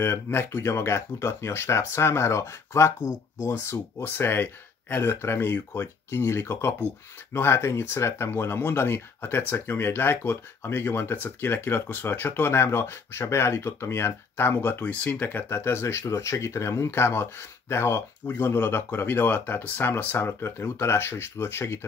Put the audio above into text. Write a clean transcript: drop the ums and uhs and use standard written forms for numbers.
meg tudja magát mutatni a stáb számára. Kwaku, Bonsu, Osei előtt reméljük, hogy kinyílik a kapu. No hát ennyit szerettem volna mondani, ha tetszett, nyomj egy lájkot, ha még jobban tetszett, kérlek, iratkozz fel a csatornámra. Most már beállítottam ilyen támogatói szinteket, tehát ezzel is tudod segíteni a munkámat, de ha úgy gondolod, akkor a videó alatt, tehát a számlaszámra történő utalással is tudod segíteni.